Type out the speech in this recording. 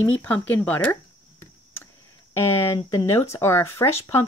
Pumpkin Butter. And the notes are fresh pumpkin.